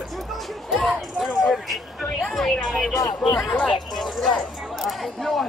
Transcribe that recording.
329.